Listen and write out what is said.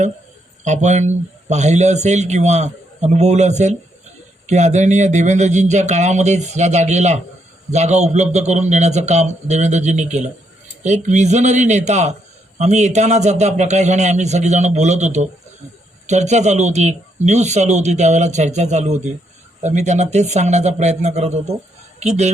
आपण पाहिलं असेल किंवा अनुभवलं असेल की आदरणीय देवेंद्रजींच्या काळामध्येच या जागेला जागा उपलब्ध करून देण्याचं काम देवेंद्रजींनी केलं. एक विजनरी नेता. आम्ही येतानाच आता प्रकाश आणि आम्ही सगळीजणं बोलत होतो, चर्चा चालू होती, न्यूज चालू होती, त्यावेळेला चर्चा चालू होती, तर मी त्यांना तेच सांगण्याचा प्रयत्न करत होतो की.